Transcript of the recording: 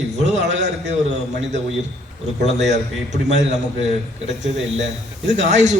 இவ்வளவு அழகாக இருக்க ஒரு மனித உயிர், ஒரு குழந்தையா இருக்கு, இப்படி மாதிரி நமக்கு கிடைச்சதே இல்லை. இதுக்கு ஆயுசு.